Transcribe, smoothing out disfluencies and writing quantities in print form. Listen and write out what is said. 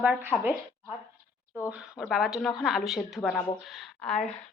আবার খাবে ভাত, তো ওর বাবার জন্য এখন আলু সেদ্ধ বানাবো। আর।